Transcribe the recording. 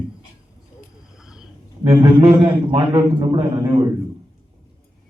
నేను రెగ్యులర్గా ఆయనతో మాట్లాడుతున్నప్పుడు ఆయన అనేవాళ్ళు.